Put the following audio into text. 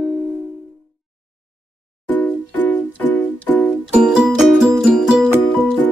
(no speech)